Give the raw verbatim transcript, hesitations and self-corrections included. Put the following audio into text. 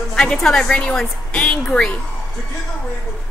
I can tell that Randy Orton's angry.